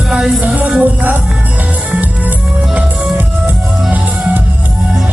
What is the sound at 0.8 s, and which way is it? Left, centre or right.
Music, right.